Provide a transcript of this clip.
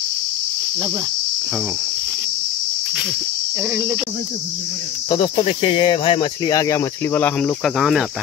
हाँ। तो दोस्तों देखिए ये भाई मछली आ गया, मछली वाला हम लोग का गांव में आता है।